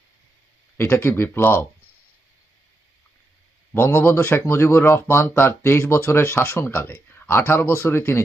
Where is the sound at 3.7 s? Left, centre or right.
Left.